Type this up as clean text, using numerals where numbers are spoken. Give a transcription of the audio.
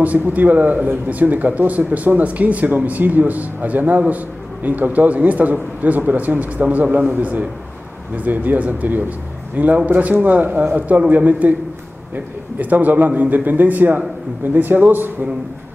Consecutiva la detención de 14 personas, 15 domicilios allanados e incautados en estas tres operaciones que estamos hablando desde días anteriores. En la operación actual, obviamente, estamos hablando de Independencia 2, fueron